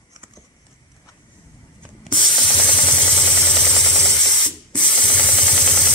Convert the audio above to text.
(no speech)